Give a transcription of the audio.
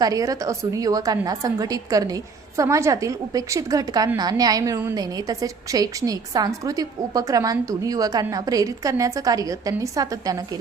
कार्यरत असून युवकांना संघटित करणे, समाजातील उपेक्षित घटकांना न्याय मिळवून देणे तसेच शैक्षणिक, सांस्कृतिक उपक्रमांतून युवकांना प्रेरित करण्याचं कार्य त्यांनी सातत्यानं केलं.